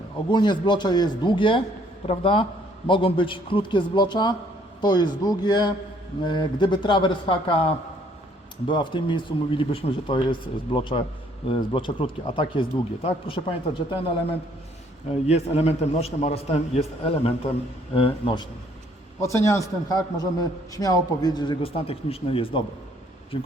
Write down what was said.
Ogólnie zblocze jest długie, prawda? Mogą być krótkie zblocza, to jest długie. Gdyby trawers haka była w tym miejscu, mówilibyśmy, że to jest zblocze krótkie, a tak jest długie, tak? Proszę pamiętać, że ten element jest elementem nośnym oraz ten jest elementem nośnym. Oceniając ten hak, możemy śmiało powiedzieć, że jego stan techniczny jest dobry. Dziękuję.